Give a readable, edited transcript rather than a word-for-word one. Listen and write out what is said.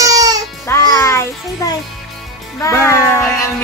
Bye! Say bye! Bye!